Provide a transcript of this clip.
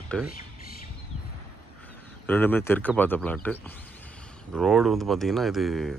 ரெண்டுமே தெற்க பார்த்த பிளாட்டு. ரோடு வந்து பார்த்திங்கன்னா இது.